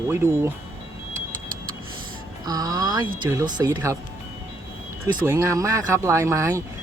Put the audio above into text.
ดู อ้ายเจอแล้วซีดครับ คือสวยงามมากครับลายไม้